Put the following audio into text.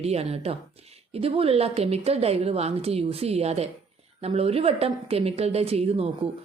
ആണ് കേട്ടോ. ഇതുപോലുള്ള കെമിക്കൽ ഡൈകൾ വാങ്ങിച്ച് യൂസ് ചെയ്യാതെ നമ്മൾ ഒരു വട്ടം കെമിക്കൽ ഡൈ ചെയ്ത് നോക്കൂ.